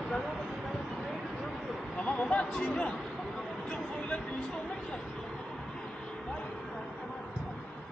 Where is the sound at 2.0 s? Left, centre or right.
Left.